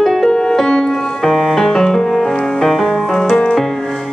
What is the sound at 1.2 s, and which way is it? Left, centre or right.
Music, centre.